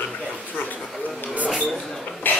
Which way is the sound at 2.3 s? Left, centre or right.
Left.